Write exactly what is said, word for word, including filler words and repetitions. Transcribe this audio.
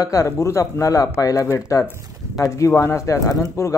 बुरुज आपणाला पाहायला भेटतात. खाजगी वाहन असल्यास आनंदपूर.